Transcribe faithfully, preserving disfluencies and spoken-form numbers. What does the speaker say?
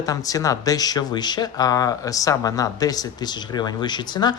Там ціна дещо вища, а саме на десять тисяч гривень вища ціна.